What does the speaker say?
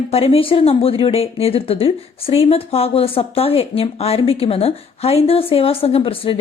പരമേശ്വരൻ നമ്പൂതിരിയുടെ നേതൃത്വത്തിൽ ശ്രീമദ് ഭാഗവത സപ്താഹ യജ്ഞം ആരംഭിക്കുമെന്ന് ഹൈന്ദവ സേവാ സംഘം പ്രസിഡന്റ്.